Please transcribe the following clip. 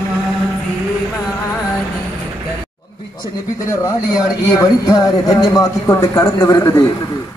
വമ്പിച്ച നബിദിന റാലിയാണ് ഈ വഴിത്താരെ ധന്യമാക്കിക്കൊണ്ട് കടന്നു വരുന്നത്.